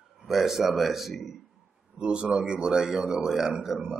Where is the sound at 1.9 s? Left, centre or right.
Right.